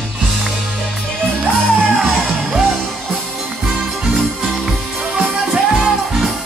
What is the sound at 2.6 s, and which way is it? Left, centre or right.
Music, centre.